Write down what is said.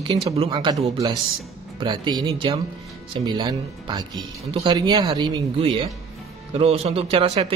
Mungkin sebelum angka 12, berarti ini jam 9 pagi. Untuk harinya hari Minggu ya. Terus untuk cara setting.